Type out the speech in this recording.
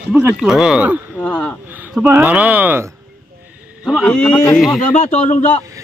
Mà nó. Mà cho rong.